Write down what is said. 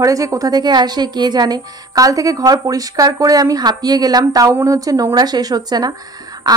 ঘরে যে কোথা থেকে আসে কে জানে। কাল থেকে ঘর পরিষ্কার করে আমি হাঁপিয়ে গেলাম, তাও মনে হচ্ছে নোংরা শেষ হচ্ছে না।